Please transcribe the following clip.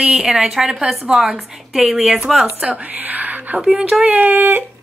And I try to post vlogs daily as well. So hope you enjoy it.